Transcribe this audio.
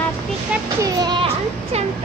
피카츄의 엄청.